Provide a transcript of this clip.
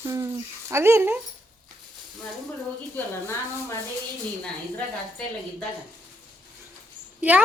ಅದೇ ಇಲ್ಲ. ಮಾರಿಂಬಳಿ ಹೋಗಿದ್ವಲ್ಲ ನಾನು, ಮಾದೇವಿ, ನೀನ, ಇದ್ರಾಗ ಹಾಸ್ಟೆಲಾಗ ಇದ್ದಾಗ. ಯಾವ?